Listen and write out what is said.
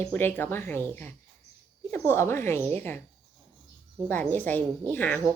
ผู้ใดก็เอามาให้ค่ะ มีแต่ผู้เอามาให้เด้ค่ะ บ้านยายใสมีห้าหก